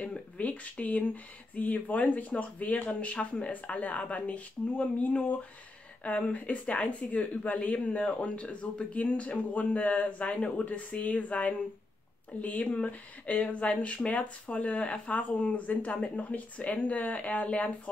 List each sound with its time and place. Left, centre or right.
0.0 s speech: left
6.3 s speech: left